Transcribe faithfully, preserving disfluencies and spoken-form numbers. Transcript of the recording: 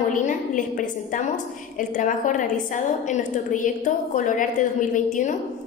Molina les presentamos el trabajo realizado en nuestro proyecto Colorarte dos mil veintiuno.